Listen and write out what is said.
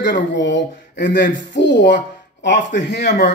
Going to roll, and then 4 off the hammer.